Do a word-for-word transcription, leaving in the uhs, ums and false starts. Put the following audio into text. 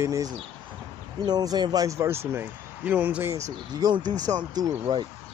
Business. And, you know what I'm saying? Vice versa, man. You know what I'm saying? So if you're gonna do something, do it right.